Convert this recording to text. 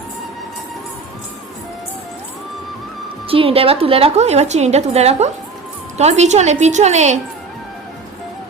চিরুনিটা এবার তুলে রাখো, এবার চিরুনিটা তুলে রাখো। তোমার পিছনে পিছনে।